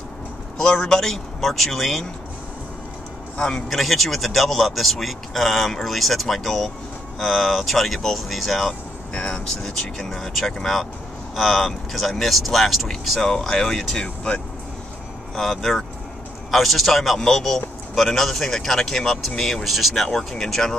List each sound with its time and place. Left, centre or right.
0.7 s a man's voice: centre
3.3 s a man's voice: centre
3.6 s a man's voice: centre
9.1 s speech: left
9.5 s a man's voice: centre
14.0 s speech: left
15.3 s a man's voice: centre